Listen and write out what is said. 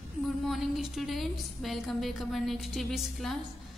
Good morning students, welcome back our next EVS class.